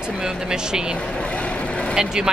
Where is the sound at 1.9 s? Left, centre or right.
Centre.